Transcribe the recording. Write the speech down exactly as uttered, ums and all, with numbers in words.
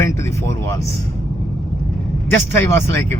To the four walls. Just I was like.